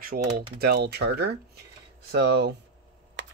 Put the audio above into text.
Actual Dell charger. So.